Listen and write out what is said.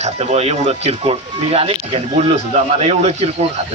खातं बुवा एवढं किरकोळ, मी अनेक ठिकाणी बोललो सुद्धा, मला एवढं किरकोळ खातं.